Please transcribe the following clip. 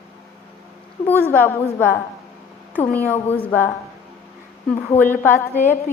বুঝবা বুঝবা, তুমিও বুঝবা। ভুল পাত্রে।